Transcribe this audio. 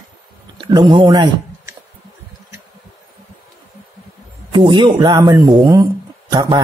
Đồng hồ này chủ yếu là mình muốn các bạn.